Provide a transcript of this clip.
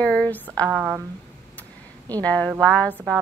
You know, lies about